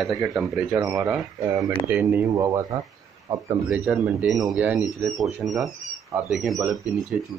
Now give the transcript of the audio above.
था कि टेम्परेचर हमारा मेंटेन नहीं हुआ हुआ था, अब टेम्परेचर मेंटेन हो गया है निचले पोर्शन का। आप देखें बल्ब के नीचे।